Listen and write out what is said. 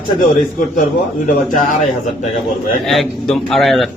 বাচ্চা দিয়েও রেস করতে পারবো। দুইটা বাচ্চা 2500 টাকা পড়বে একদম। একদম 2500।